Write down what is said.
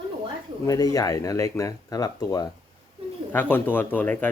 หนูว่าถือ ไม่ได้ใหญ่นะเล็กนะสำหรับตัว มันถือ ถ้าคนตัวตัวเล็กก็